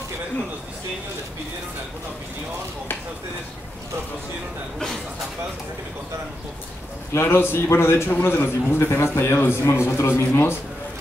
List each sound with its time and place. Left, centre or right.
7.1 s a man's voice: left